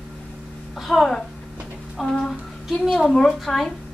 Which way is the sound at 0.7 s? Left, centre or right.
Centre.